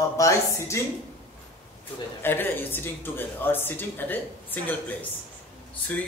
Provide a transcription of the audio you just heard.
By sitting together. Sitting together or sitting at a single place. So.